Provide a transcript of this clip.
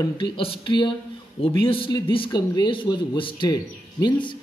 Country Austria. Obviously, this Congress was wasted, means.